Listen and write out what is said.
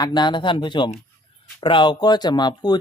นะท่านผู้ชม เราก็จะมาพูด